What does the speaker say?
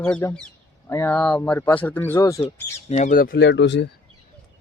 અહીંયા મારી પાછળ તમે જોવો છો, ત્યાં બધા ફ્લેટો છે.